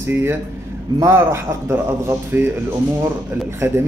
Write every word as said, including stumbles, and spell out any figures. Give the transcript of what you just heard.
ما راح أقدر أضغط في الأمور الخدمية.